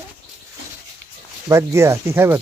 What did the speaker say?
বাইর গিয়া কি খাইবা?